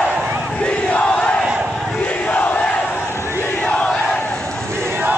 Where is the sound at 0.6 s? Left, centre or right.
Left.